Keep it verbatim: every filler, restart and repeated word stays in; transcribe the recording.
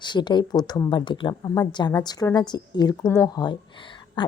সেটাই প্রথমবার দেখলাম। আমার জানা ছিল না যে এরকমও হয়। আর।